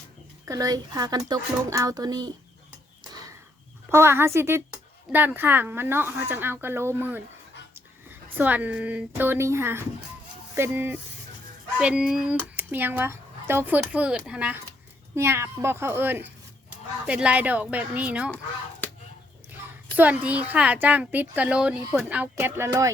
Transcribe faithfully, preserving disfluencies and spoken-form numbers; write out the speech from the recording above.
ก็เลยพากันตกลงเอาตัวนี้ เพราะว่าเฮาสิติดด้านข้างมันเนาะเฮาจังเอากะโหลหมื่น ส่วนตัวนี้ค่ะ เป็น เป็นอิหยังวะตัวฝืดๆหั้นนะ หยาบบอกเขาเอิ้น เป็นลายดอกแบบนี้เนาะ ส่วนที่ค่าจ้างติดกะโหลนี่ผลเอาแก๊สละร้อย